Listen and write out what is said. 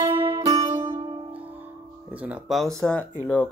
Es una pausa y luego.